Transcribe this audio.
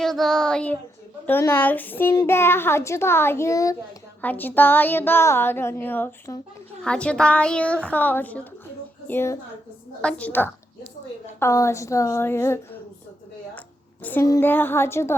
Dayı dönersin de hacı dayı. Hacı dayı da dönüyorsun. Hacı dayı, hacı dayı, hacı dayı, hacı dayı. Sinde hacı dayı.